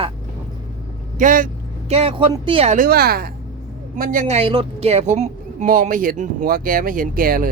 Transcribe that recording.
แกคนเตี้ยหรือว่า มันยังไงรถแกผมมองไม่เห็นหัวแกไม่เห็นแกเลย